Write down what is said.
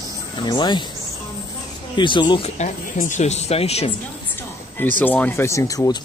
Anyway, here's a look at Penshurst Station. Here's the line facing towards